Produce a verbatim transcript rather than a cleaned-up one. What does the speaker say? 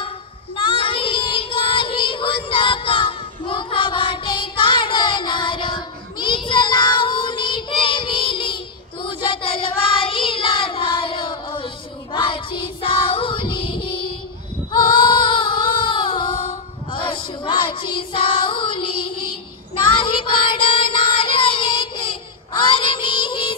नाही एकही हुंदका मुखावाटे काढणार, मीच लावून ठेविली तुझ्या तलवारीला धार. अशुभाची सावली ही, हो अशुभाची सावली ही नाही पडणार येथे. अरे मी ही.